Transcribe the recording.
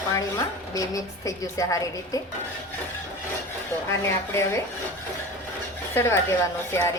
પાણીમાં બે મિક્સ થઈ ગયું છે સારી રીતે. તો આને આપણે હવે સડવા દેવાનો છે આ.